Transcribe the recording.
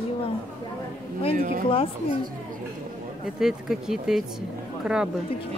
Ой, они такие классные. Это какие-то эти крабы.